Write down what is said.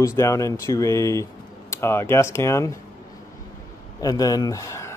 Goes down into a gas can, and then